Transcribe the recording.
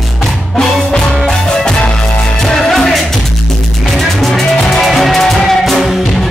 Oh, me enamoré.